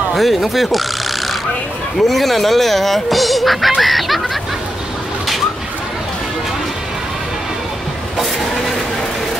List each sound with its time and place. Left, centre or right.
0.1 s speech: centre
2.0 s speech: centre
3.8 s goose: centre